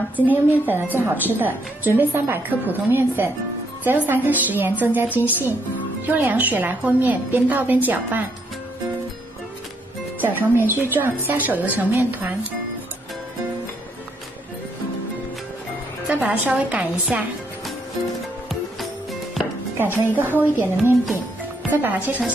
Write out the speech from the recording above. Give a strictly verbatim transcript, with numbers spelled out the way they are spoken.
今天用面粉来做好吃的，准备三百克普通面粉，再用三克食盐增加筋性，用凉水来和面，边倒边搅拌，搅成棉絮状，下手揉成面团，再把它稍微擀一下，擀成一个厚一点的面饼，再把它切成。